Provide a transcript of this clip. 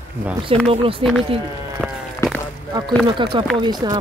Da. Se moglo snimiti ako ima kakva povijesna.